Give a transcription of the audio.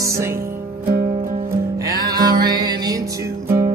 Scene. And I ran into